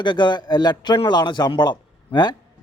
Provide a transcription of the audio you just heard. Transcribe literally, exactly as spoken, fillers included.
ഒക്കെ ലക്ഷങ്ങളാണ് ശമ്പളം. ഏ.